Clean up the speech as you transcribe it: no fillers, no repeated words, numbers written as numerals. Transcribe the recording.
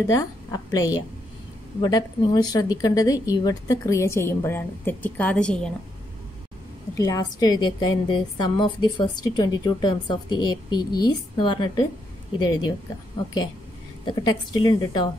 എഴുതുക, അപ്ലൈ ചെയ്യുക. ഇവിടെ നിങ്ങൾ ശ്രദ്ധിക്കേണ്ടത് ഇവിടുത്തെ ക്രിയ ചെയ്യുമ്പോഴാണ്, തെറ്റിക്കാതെ ചെയ്യണം. ലാസ്റ്റ് എഴുതി വെക്കുക എന്ത്? Sum of the first 22 terms of the AP is എന്ന് പറഞ്ഞിട്ട് ഇത് എഴുതി വെക്കുക. ഓക്കെ, ഇതൊക്കെ ടെക്സ്റ്റിലുണ്ട് കേട്ടോ.